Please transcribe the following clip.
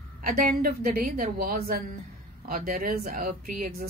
At the end of the day, there was an or there is a pre-existing